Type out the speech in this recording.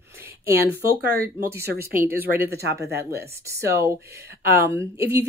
And FolkArt Multi-Surface Paint is right at the top of that list. So if you've